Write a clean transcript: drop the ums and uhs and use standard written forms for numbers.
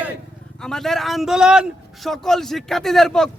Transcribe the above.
আমাদের আন্দোলন সকল শিক্ষার্থীদের পক্ষে।